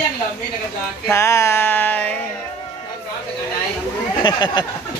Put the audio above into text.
Hi!